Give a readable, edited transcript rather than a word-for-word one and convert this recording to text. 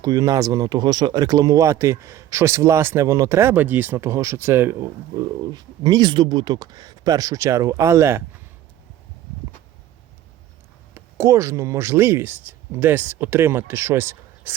Названо, того, що рекламувати щось власне воно треба дійсно, того, що це мій здобуток в першу чергу, але кожну можливість десь отримати щось.